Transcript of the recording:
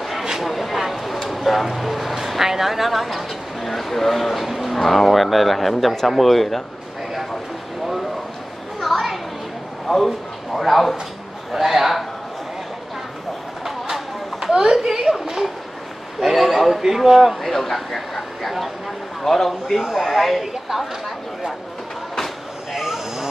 Ai nói nó nói hả? À, ngoài đây là hẻm 160 rồi đó. Ừ, ngồi đâu? Ở đây hả? Ừ, kiến không gì? Đây đây đây. Kiến quá. Lấy đồ gặt gặt gặt gặt. Ngồi đâu cũng kiến hoài.